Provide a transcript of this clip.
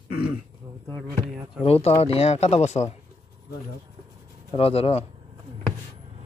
रौतहट यहाँ कता बस्छ? रजर हो।